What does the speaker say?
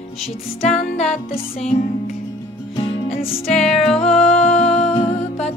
She'd stand at the sink and stare up at